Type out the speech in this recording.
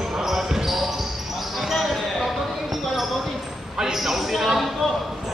阿賢走先啦。